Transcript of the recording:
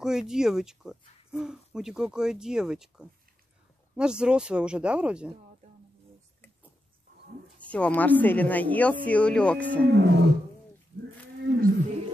Какая девочка. Ой, какая девочка. Она же взрослая уже, да, вроде? Да, она взрослая. Все, Марсель наелся и улегся.